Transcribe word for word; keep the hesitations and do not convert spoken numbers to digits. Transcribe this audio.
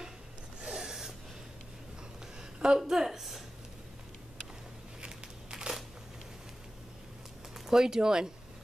Out this. What are you doing?